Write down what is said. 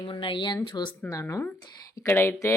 ఏమున్నాయి అని చూస్తున్నాను. ఇక్కడైతే.